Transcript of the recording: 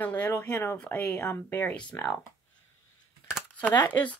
A little hint of a berry smell. So that is